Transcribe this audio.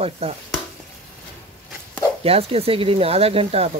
पकता। गैस के सेकड़ी में आधा घंटा।